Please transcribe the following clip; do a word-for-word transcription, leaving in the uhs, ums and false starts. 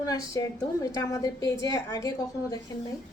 আসছে একদম, এটা আমাদের পেজে আগে কখনো দেখেন নাই।